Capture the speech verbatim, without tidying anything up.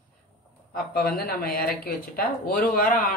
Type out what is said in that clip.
அப்போ வந்து நம்ம இறக்கி வச்சுட்டா ஒரு வாரம்.